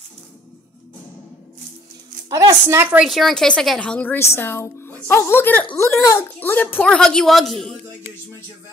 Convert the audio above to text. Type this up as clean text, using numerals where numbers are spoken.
I got a snack right here in case I get hungry, so. Oh, look at it, look at poor Huggy Wuggy.